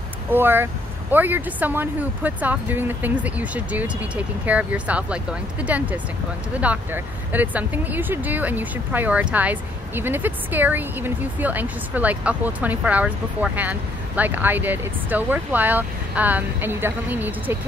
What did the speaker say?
Or you're just someone who puts off doing the things that you should do to be taking care of yourself, like going to the dentist and going to the doctor, that it's something that you should do and you should prioritize, even if it's scary, even if you feel anxious for like a whole 24 hours beforehand, like I did, it's still worthwhile, and you definitely need to take care.